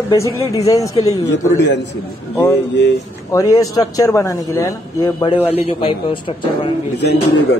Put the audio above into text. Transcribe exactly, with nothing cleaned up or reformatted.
Basically design के लिए use ये पूरे डिजाइन के लिए। और- ये ये और ये स्ट्रक्चर बनाने के लिए है ना, ये बड़े वाले जो पाइप है, वो स्ट्रक्चर बनाने के लिए। डिजाइन के लिए।